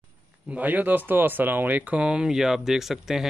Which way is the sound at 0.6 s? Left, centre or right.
Right.